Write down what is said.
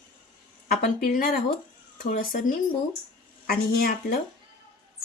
आपण पिळणार आहोत थोडंसं निंबू आणि हे आपलं.